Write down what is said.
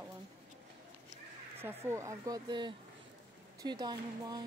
One. So I thought I've got the two diamond ones.